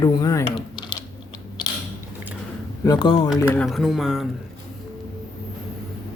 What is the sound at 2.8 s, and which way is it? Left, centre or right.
Speech, centre.